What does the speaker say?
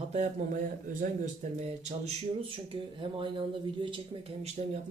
Hata yapmamaya özen göstermeye çalışıyoruz. Çünkü hem aynı anda video çekmek hem işlem yapmak.